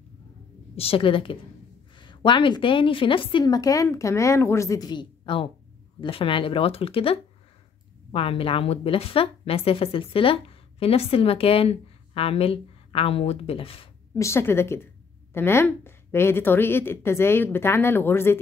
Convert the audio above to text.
بالشكل ده كده. واعمل تاني في نفس المكان كمان غرزة في اهو، لفة مع الإبرة وادخل كده واعمل عمود بلفة، مسافة سلسلة، في نفس المكان هعمل عمود بلفة بالشكل ده كده. تمام. هي دي طريقة التزايد بتاعنا لغرزة.